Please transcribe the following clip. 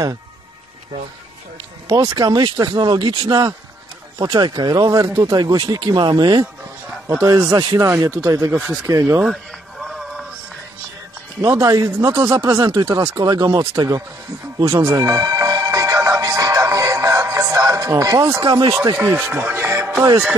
Polska myśl technologiczna. Poczekaj, rower tutaj, głośniki mamy. O, to jest zasilanie tutaj tego wszystkiego. No daj, no to zaprezentuj teraz, kolego, moc tego urządzenia. O, polska myśl techniczna. To jest.